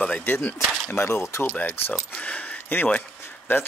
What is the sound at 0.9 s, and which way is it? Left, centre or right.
Speech, left.